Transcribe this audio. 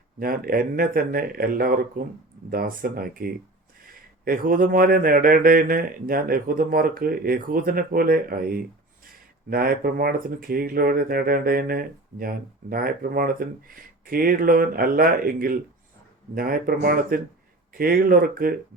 ഞാൻ എന്നെ തന്നെ എല്ലാവർക്കും ദാസനാക്കി. യഹൂദന്മാരെ നേടേണ്ടതിന് ഞാൻ യഹൂദന്മാർക്ക് യഹൂദനെ പോലെ ആയി. ന്യായപ്രമാണത്തിന് കീഴിലുള്ളവരെ നേടേണ്ടതിന് ഞാൻ ന്യായപ്രമാണത്തിന് കീഴിലുള്ളവൻ അല്ല എങ്കിൽ ന്യായപ്രമാണത്തിന് കീഴിലുള്ളവർക്ക്.